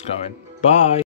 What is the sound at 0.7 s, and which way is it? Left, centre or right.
Speech, left.